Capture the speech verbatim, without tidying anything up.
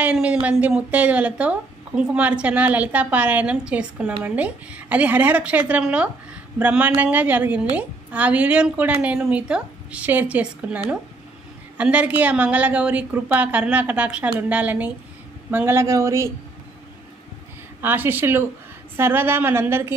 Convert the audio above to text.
ఎనిమిది మంది ముత్తైదువలతో కుంకుమార్చన, లలితా పారాయణం చేసుకున్నామండి. అది హరిహర క్షేత్రంలో బ్రహ్మాండంగా జరిగింది. ఆ వీడియోను కూడా నేను మీతో షేర్ చేసుకున్నాను. అందరికీ ఆ మంగళగౌరి కృప, కరుణా కటాక్షాలు ఉండాలని, మంగళగౌరి ఆశీస్సులు సర్వదా మనందరికీ.